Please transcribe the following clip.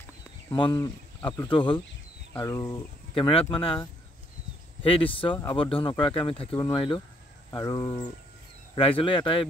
মন আপ্লুত হ'ল আৰু কেমেৰাত মানে সেই দৃশ্য আবদ্ধ নকৰাকৈ আমি থাকিব নোৱাৰিলোঁ। আৰু ৰাইজলৈ এটাই।